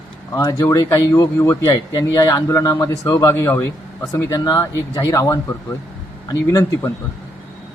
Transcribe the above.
जेवढे काही युवक युवती आहेत त्यांनी या आंदोलनामध्ये सहभागी व्हावे असं मी त्यांना एक जाहीर आवाहन करतोय आणि विनंती पण करतो.